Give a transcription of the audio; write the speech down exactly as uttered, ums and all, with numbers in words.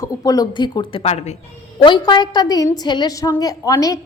উপলব্ধি করতে পারবে। ওই কয়েকটা দিন ছেলের সঙ্গে অনেক।